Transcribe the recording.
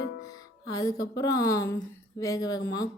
அதுக்கப்புறம் வேக வேகமாக.